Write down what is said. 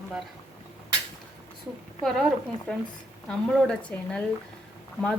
சாம்பார் சூப்பராக இருக்கும் ஃப்ரெண்ட்ஸ். நம்மளோட சேனல்.